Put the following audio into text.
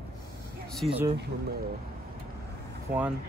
Cesar Romero. Juan.